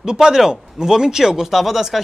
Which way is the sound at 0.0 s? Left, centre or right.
Centre.